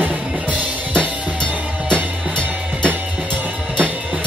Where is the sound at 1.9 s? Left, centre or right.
Right.